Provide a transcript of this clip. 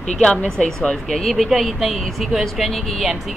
ठीक है, आपने सही सॉल्व किया। ये बेटा इतना इजी क्वेश्चन है कि ये एमसीक्यू।